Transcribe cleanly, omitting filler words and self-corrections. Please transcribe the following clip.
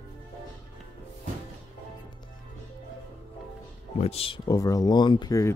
Which over a long period